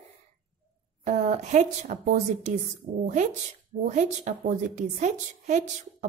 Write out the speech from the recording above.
H opposite is OH, OH opposite is H, H.